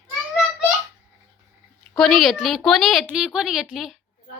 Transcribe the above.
कोणी घेतली? कोणी घेतली? कोणी घेतली?